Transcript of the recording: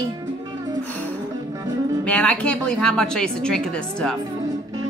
Man, I can't believe how much I used to drink of this stuff.